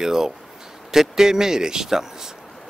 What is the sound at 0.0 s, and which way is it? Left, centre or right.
Speech, centre.